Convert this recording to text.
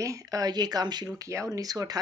ये काम शुरू किया। 1998।